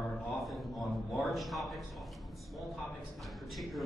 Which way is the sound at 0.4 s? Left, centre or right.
Centre.